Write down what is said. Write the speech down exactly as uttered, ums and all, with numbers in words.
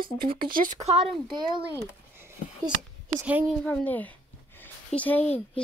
Just caught him barely. He's he's hanging from there. He's hanging. He's